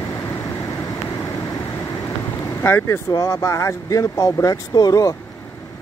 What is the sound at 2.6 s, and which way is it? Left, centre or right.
Speech, left.